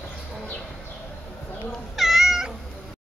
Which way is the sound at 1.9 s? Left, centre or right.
Centre.